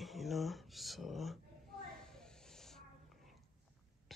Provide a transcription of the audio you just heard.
You know, so.